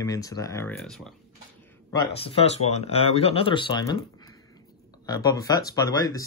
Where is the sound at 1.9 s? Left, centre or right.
Centre.